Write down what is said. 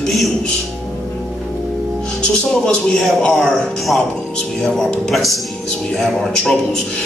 Bills. So some of us, we have our problems, we have our perplexities, we have our troubles.